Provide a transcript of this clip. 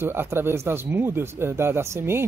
Através das mudas, da semente.